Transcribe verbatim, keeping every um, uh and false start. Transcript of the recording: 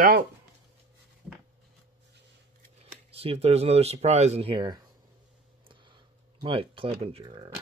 Out. See if there's another surprise in here. Mike Clevinger.